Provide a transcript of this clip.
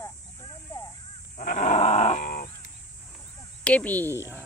깨비.